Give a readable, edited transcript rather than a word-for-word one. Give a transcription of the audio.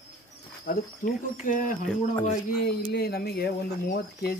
ಅದು ತೂಕಕ್ಕೆ ಅನುಗುಣವಾಗಿ ಇಲ್ಲಿ ನಮಗೆ ಒಂದು 30 kg.